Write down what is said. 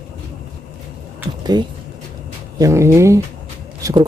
Oke, yang ini.